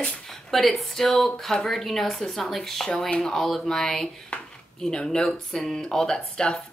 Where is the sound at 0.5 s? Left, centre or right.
Centre.